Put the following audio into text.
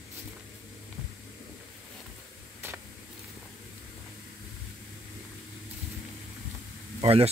Olha.